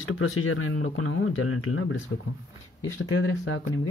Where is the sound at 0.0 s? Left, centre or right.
Left.